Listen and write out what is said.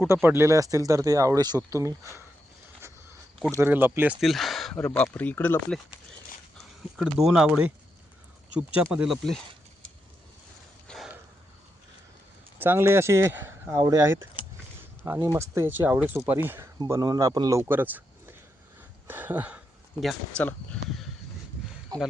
कुठं पडलेले असतील तर ते आवळे शोधतो मी, कुठंतरी लपले असतील. अरे बापरे, इकडे लपले, इकडे दोन आवळे चुपचापमध्ये लपले. चांगले असे आवळे आहेत आणि मस्त याची आवळे सुपारी बनवणार आपण लवकरच. घ्या चला. घाल.